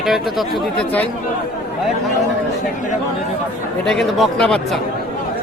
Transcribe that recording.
এটা একটা তথ্য দিতে চাই। এটা কিন্তু বকনা বাচ্চা।